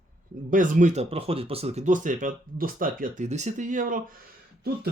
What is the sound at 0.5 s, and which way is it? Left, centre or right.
Speech, right.